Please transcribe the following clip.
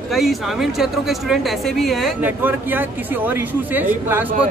कई ग्रामीण क्षेत्रों के स्टूडेंट ऐसे भी हैं, नेटवर्क या किसी और इशू से क्लास को।